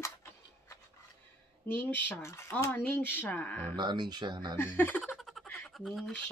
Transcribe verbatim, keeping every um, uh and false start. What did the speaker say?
Ningxia. Oh, Ningxia. Oh, naaning siya, naaning. Ningxia.